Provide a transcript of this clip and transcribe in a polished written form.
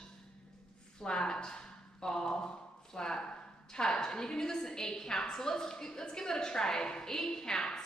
Flat, ball, flat, touch. And you can do this in 8 counts. So let's give that a try. 8 counts.